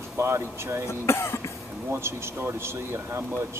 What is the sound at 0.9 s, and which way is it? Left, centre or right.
Speech, left.